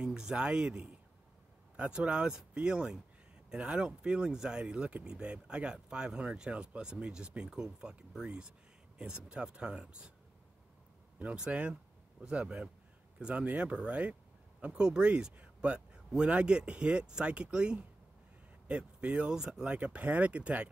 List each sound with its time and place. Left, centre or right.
0.0 s speech: centre
11.3 s speech: centre